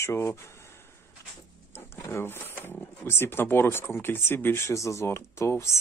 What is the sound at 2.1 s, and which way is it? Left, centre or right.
Speech, left.